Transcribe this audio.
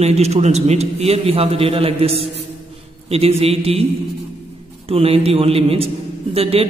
90 students means here we have the data like this. It is 80 to 90 only means the data.